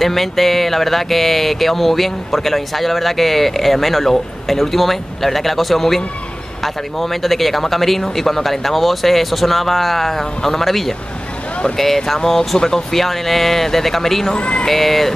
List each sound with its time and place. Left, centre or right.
0.0 s speech: centre
12.9 s speech: centre
14.3 s speech: left
14.7 s speech: centre